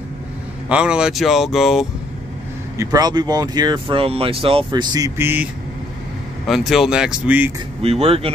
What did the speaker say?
I'm gonna let you all go. You probably won't hear from myself or CP until next week. We were going